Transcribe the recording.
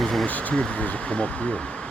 영상을 시청해 주셔서 고맙고요.